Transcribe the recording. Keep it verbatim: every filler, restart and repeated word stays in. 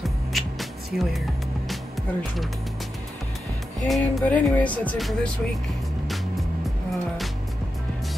See you later. Cut her short. And, but anyways, that's it for this week. Uh,